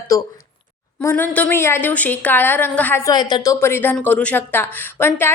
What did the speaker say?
म्हणून तुम्ही या दिवशी काळा रंग हा जो आहे तर तो परिधान करू शकता. पण त्या